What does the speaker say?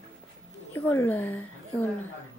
이걸로 해, 이걸로 해.